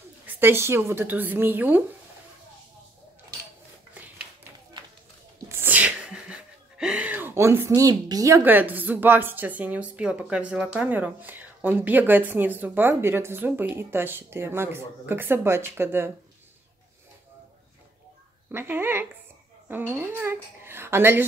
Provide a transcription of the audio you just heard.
Стащил вот эту змею. Он с ней бегает в зубах. Сейчас я не успела, пока взяла камеру. Он бегает с ней в зубах, берет в зубы и тащит ее. Макс, собака, как собачка, да. Макс, Макс. Она лежит.